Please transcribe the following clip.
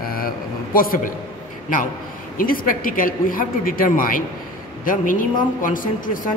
possible. Now in this practical we have to determine the minimum concentration.